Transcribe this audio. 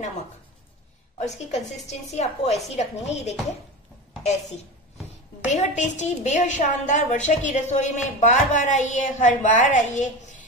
नमक। और इसकी कंसिस्टेंसी आपको ऐसी रखनी है, ये देखिए ऐसी। बेहद टेस्टी, बेहद शानदार। वर्षा की रसोई में बार बार आइए, हर बार आइए।